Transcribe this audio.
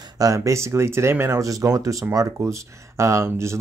Basically, today, man, I was just going through some articles, just